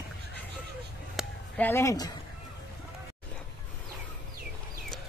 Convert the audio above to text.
Talent.